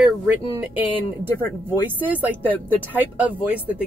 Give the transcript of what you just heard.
Written in different voices, like the type of voice that the